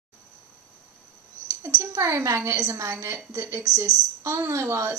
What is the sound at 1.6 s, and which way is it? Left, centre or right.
A woman's voice, right.